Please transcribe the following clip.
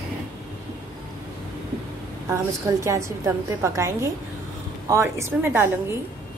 अब हम इसको हल्की आंच दम पे पकाएंगे और इसमें मैं डालूंगी।